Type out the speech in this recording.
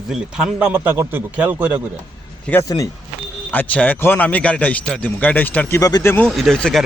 Easily ঠান্ডা মাথা করতে হইব, খেয়াল কইরা কইরা, ঠিক আছে নি? আচ্ছা, এখন আমি গাড়িটা স্টার্ট দেবো। গাড়িটা স্টার্ট কীভাবে দেবো? এটা হচ্ছে গাড়ি।